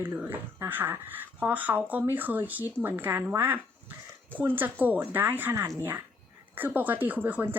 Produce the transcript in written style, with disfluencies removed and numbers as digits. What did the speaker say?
เลยนะคะ เพราะเขาก็ไม่เคยคิดเหมือนกันว่า คุณจะโกรธได้ขนาดเนี้ย คือปกติคุณเป็นคนใจ